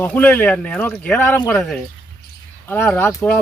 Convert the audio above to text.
નોખું લઈ લે ને એનો કે ઘેર આરામ કરે છે. અરે આ રાત થોડા.